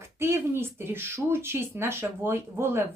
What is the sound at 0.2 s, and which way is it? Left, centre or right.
Speech, right.